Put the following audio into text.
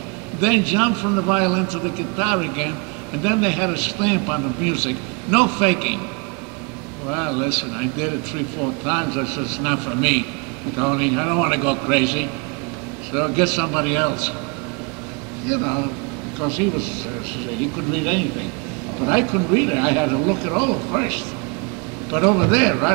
Then jump from the violin to the guitar again, and then they had a stamp on the music, no faking. Well, listen, I did it 3, 4 times. I said, it's not for me, Tony. I don't want to go crazy. So get somebody else. You know, because he could read anything. But I couldn't read it. I had to look it over first. But over there, right